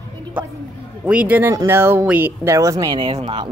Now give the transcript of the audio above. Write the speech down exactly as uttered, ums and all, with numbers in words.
And it wasn't vegan. We didn't know we there was mayonnaise in that.